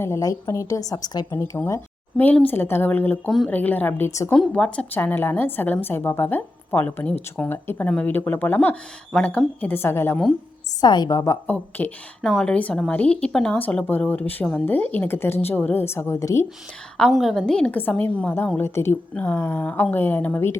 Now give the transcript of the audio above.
Like பண்ணிவிட்டு subscribe பண்ணிக்கோங்க. மேலும் சில தகவல்களுக்கும் ரெகுலர் அப்டேட்ஸுக்கும் வாட்ஸ்அப் சேனலான சகலம் சாய்பாபாவை ஃபாலோ பண்ணி வச்சுக்கோங்க. இப்போ நம்ம வீடியோக்குள்ளே போகலாமா? வணக்கம், இது சகலமும் சாய்பாபா. ஓகே, நான் ஆல்ரெடி சொன்ன மாதிரி இப்போ நான் சொல்ல போகிற ஒரு விஷயம் வந்து எனக்கு தெரிஞ்ச ஒரு சகோதரி, அவங்க வந்து எனக்கு சமீபமாக தான் அவங்களுக்கு தெரியும். அவங்க நம்ம வீட்டுக்கு